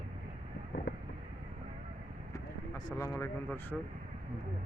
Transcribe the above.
আসসালামু আলাইকুম দর্শক।